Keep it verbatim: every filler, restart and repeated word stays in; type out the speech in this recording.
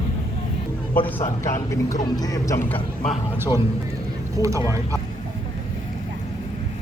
บริษัทการบินกรุงเทพจำกัดมหาชน ผู้ถวาย